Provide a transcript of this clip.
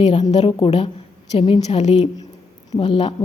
మీరందరూ కూడా క్షమించాలి. వల్ల.